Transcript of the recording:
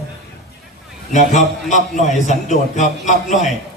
นะครับ มักหน่อยสันโดษครับ มักหน่อย